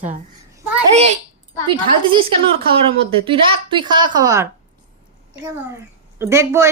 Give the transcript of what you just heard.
এই, তুই ঢালতেছিস কেন ওর খাবারের মধ্যে? তুই রাখ, তুই খা খাবার। দেখবো।